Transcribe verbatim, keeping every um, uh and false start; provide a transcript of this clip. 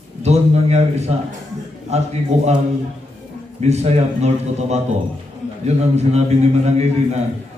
Doon nangyari sa Atibual, Midsayap, North Cotabato. Yun ang sinabi ni Manang Eli na.